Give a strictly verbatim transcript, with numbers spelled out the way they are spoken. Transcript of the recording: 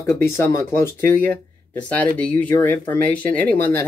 Could be someone close to you, decided to use your information. Anyone that